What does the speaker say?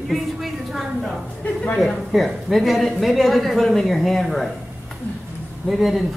You ain't squeeze the time though. Here. Maybe I didn't put them in your hand right. Maybe I didn't.